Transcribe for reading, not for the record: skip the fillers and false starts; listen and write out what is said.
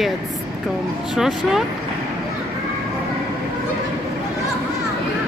Jetzt kommt Joshua.